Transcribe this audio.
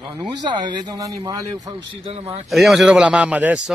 Annusa, vede un animale, fa uscire dalla macchina. Vediamo se trovo la mamma adesso.